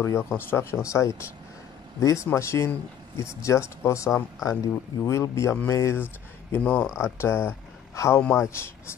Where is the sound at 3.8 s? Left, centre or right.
Left.